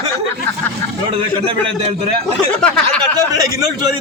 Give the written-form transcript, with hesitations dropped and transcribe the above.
ನೋಡಿದ್ರೆ ಕಡಲೆಬೇಳೆ ಅಂತ ಹೇಳ್ತಾರೆ. ಆ ಕಡಲೆಬೇಳೆಗೆ ಇನ್ನೊಂದು ಸ್ಟೋರಿ.